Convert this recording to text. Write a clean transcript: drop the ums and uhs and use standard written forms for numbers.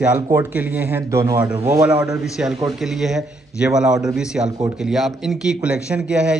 सियालकोट के लिए हैं दोनों ऑर्डर। वो वाला ऑर्डर भी सियालकोट के लिए है, ये वाला ऑर्डर भी सियालकोट के लिए। अब इनकी कलेक्शन क्या है?